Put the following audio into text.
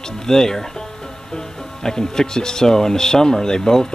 There. I can fix it so in the summer they both